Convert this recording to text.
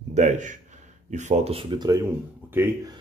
10. E falta subtrair 1, ok?